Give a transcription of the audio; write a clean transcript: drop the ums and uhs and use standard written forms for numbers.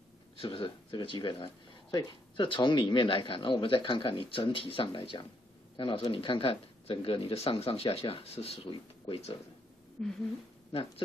是不是这个机会呢？所以这从里面来看，那我们再看看你整体上来讲，张老师，你看看整个你的上上下下是属于不规则的。那这。